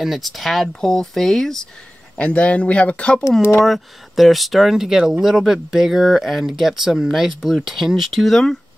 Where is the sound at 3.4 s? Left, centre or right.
Left.